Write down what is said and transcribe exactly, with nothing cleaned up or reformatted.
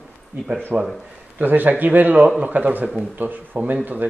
Y persuade. Entonces aquí ven lo, los catorce puntos: fomento de